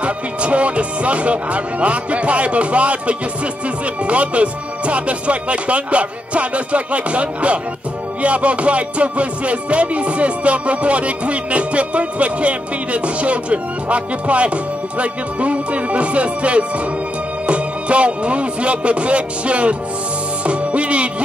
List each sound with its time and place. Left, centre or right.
0.0 s music: right
17.5 s speech: right
20.4 s music: right